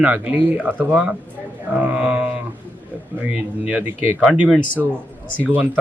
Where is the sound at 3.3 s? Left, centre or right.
Centre.